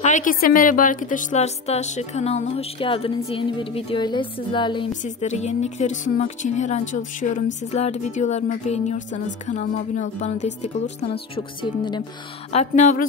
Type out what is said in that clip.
Herkese merhaba arkadaşlar, Star Işığı kanalına hoş geldiniz. Yeni bir video ile sizlerleyim. Sizlere yenilikleri sunmak için her an çalışıyorum. Sizler de videolarımı beğeniyorsanız kanalıma abone olup bana destek olursanız çok sevinirim. Alp Navruz.